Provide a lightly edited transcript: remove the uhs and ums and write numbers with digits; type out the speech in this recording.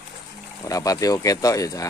Ora pati ketok ya, Cah.